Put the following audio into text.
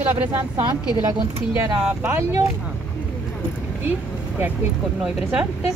La presenza anche della consigliera Baglio, che è qui con noi presente.